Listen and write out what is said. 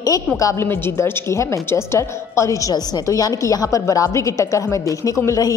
एक मुकाबले में जीत दर्ज की है मैनचेस्टर ओरिजिनल्स ने। तो यानी कि यहाँ पर बराबरी की टक्कर हमें देखने को मिल रही।